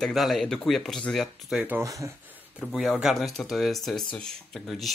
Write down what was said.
Tak dalej, edukuje, podczas gdy ja tutaj to próbuję ogarnąć, to jest coś jakby dzisiaj.